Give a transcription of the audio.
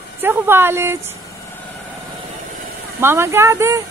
شو أخبارك؟ ماما قاعدة؟